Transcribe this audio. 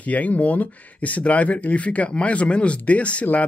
Que é em mono. Esse driver ele fica mais ou menos desse lado.